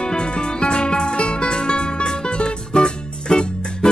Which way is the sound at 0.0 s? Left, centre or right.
Left.